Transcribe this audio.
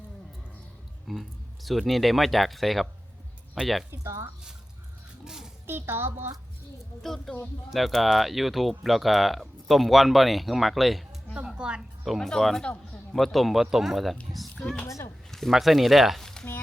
สูตรนี้ได้มาจากไสครับ มาจาก ตีต่อตีต่อบ่ตูตู แล้วก็ YouTube แล้วก็ต้มก่อนบ่นี่คือหมักเลย ต้มก่อน ต้มก่อน บ่ต้มบ่ต้มว่าซั่น คือบ่ต้ม สิหมักใส่นี่ได้อ แม่